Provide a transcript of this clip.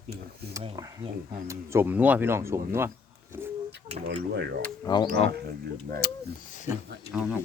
ปีใหม่เฮียน สมนัวพี่น้องสมนัว บ่รวยหรอก เอา ให้ยืมได้ เอาน้อง